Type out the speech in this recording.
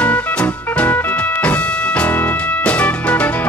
(no speech)